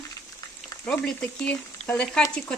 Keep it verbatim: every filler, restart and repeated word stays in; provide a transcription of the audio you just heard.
Роблю такі пелехаті.